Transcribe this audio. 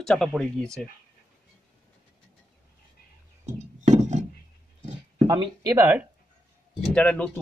চাপা পড়ে গিয়েছে। আমি এবার যারা নতুন।